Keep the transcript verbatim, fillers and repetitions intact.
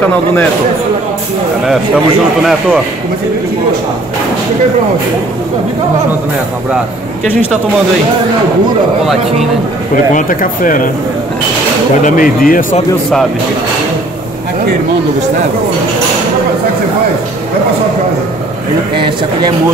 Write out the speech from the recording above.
Canal do Neto. É, Neto, tamo junto, Neto. Você quer ir pra onde? Tamo junto, Neto, um abraço. O que a gente tá tomando aí? Colatinho, né? Por enquanto é café, né? Depois da meio-dia, só Deus sabe. Aqui é irmão do Gustavo? Sabe o que você faz? Vai pra sua casa. Ele, é, só que ele é morto.